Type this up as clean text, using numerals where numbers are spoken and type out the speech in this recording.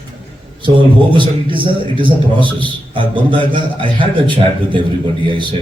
So ಅಲ್ಲಿ ಹೋಗೋ, it is a process. ಆಗ ಬಂದಾಗ I had a chat with everybody. I said.